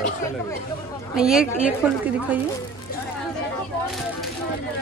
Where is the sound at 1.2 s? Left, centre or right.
Centre.